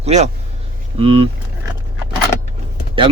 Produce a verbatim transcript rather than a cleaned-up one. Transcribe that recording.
고요. 음.